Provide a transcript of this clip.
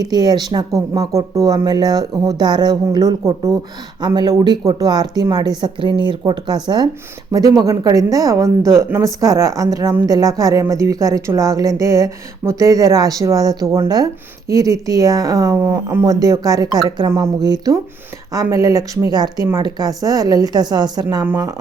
ರೀತಿ ಅರಿಶಿನ ಕುಂಕುಮ ಕೊಟ್ಟು, ಆಮೇಲೆ ದಾರ ಹೊಂಗ್ಲೂಲು ಕೊಟ್ಟು, ಆಮೇಲೆ ಉಡಿ ಕೊಟ್ಟು, ಆರತಿ ಮಾಡಿ, ಸಕ್ಕರೆ ನೀರು ಕೊಟ್ಟು ಕಾಸ ಮದುಮಗನ ಕಡೆಯಿಂದ ಒಂದು ನಮಸ್ಕಾರ. ಅಂದ್ರೆ ನಮ್ಮದೆಲ್ಲ ಕಾರ್ಯ ಮದುವೆ ಕಾರ್ಯ ಚಲೋ ಆಗಲಿ ಅಂದೇ ಮುತ್ತೈದೆಯರ ಆಶೀರ್ವಾದ ತೊಗೊಂಡು ಈ ರೀತಿಯ ಮದುವೆ ಕಾರ್ಯಕ್ರಮ ಮುಗಿಯಿತು. ಆಮೇಲೆ ಲಕ್ಷ್ಮಿಗೆ ಆರತಿ ಮಾಡಿ ಕಾಸ ಲಲಿತಾ ಸಹಸ್ರನಾಮ.